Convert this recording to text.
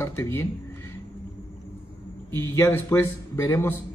Bien. Y ya después veremos.